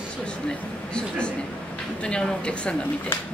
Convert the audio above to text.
そうですね。そうですね。本当にお客さんが見て。